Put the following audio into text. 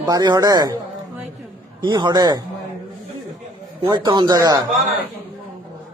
বাড়ি হডে? ই হডে? ওই কোন জায়গা?